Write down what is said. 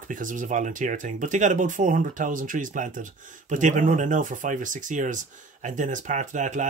because it was a volunteer thing. But they got about 400,000 trees planted. But they've been running now for 5 or 6 years. And then as part of that,